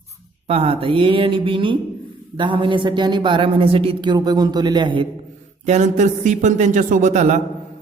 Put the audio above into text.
पहा आता, ए आणि बीनी 10 महिन्यासाठी आणि 12 महिन्यासाठी इतके रुपये गुंतवलेले आहेत. त्यानंतर सी पण त्यांच्यासोबत आला.